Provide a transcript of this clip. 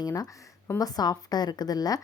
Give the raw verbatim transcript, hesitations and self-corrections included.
ரொம்ப சாஃப்டாக இருக்குதுல்ல.